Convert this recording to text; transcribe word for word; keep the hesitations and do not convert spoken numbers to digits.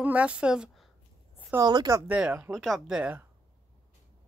Massive. So look up there. Look up there.